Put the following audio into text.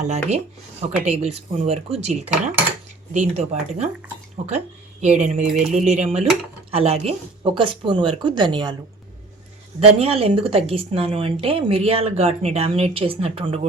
అలాగే 1 table spoon వరకు జీలకర్ర, దీంతో పాటుగా ఒక 7-8 వెల్లుల్లి రెమ్మలు, అలాగే 1 స్పూన్ వరకు ధనియాలు. ధనియాలు ఎందుకు తగ్గిస్తున్నాను అంటే మిరియాల ఘాట్ని డామినేట్ చేసినట్టు ఉండకూడదు.